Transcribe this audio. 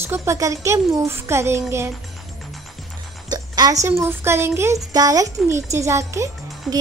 को पकड़ के मूव करेंगे। तो ऐसे मूव करेंगे, डायरेक्ट नीचे जाके।